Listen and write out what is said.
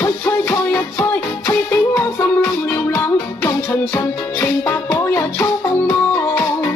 吹吹吹呀吹，吹得我心冷了冷，用春心情把火呀秋红梦。